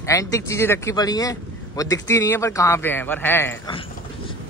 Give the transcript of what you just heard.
Antique चीजें रखी पड़ी हैं, वो दिखती नहीं है पर कहाँ पे हैं, पर हैं।